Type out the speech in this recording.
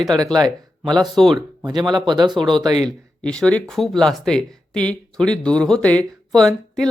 अडकलाय, मला सोड, म्हणजे मला पदर सोडवता येईल. ईश्वरी खूप लाजते. ती थोडी दूर होते, पण ती.